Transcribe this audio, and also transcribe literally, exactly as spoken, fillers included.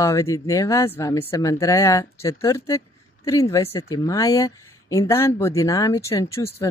Napovedi dneva, z vami sem Andreja, četrtek, triindvajseti maj je in dan bo dinamičen, čustven.